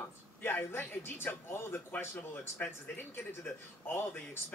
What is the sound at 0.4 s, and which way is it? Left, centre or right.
A man's voice, left.